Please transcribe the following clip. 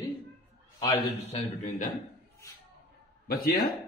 R is the distance between them. बस ये है।